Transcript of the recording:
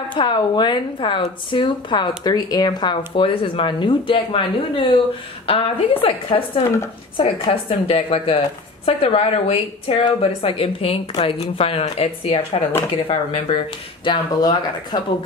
Pile 1, pile 2, pile 3, and pile 4. This is my new deck, my new. I think it's like custom. It's like a custom deck, it's like the Rider Waite Tarot, but it's like in pink. Like you can find it on Etsy. I try to link it if I remember down below. I got a couple.